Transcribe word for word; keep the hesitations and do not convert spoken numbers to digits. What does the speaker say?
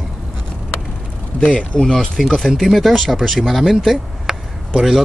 De unos cinco centímetros aproximadamente. Por el